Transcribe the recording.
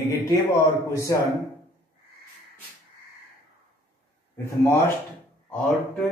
Negative or question with must, ought.